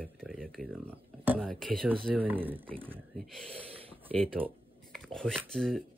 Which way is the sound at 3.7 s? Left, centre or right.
Right.